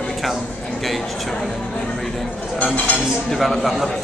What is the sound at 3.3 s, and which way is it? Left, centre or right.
Speech, centre.